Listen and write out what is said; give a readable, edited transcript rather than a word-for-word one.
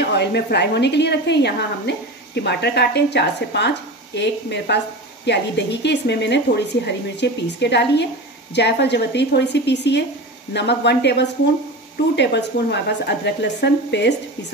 Oil में fry होने के लिए रखें। यहाँ हमने टमाटर काटे 4 से 5, एक मेरे पास प्याली दही के, इसमें मैंने थोड़ी सी हरी मिर्चें पीस के डाली है, जायफल जावित्री थोड़ी सी पीसी है, नमक 1 टेबलस्पून, 2 टेबलस्पून हमारे पास अदरक लहसुन पेस्ट पिसा।